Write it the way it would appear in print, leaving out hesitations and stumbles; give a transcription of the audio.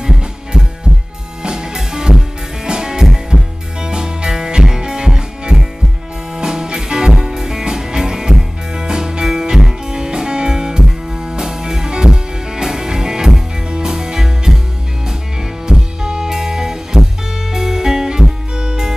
(no speech)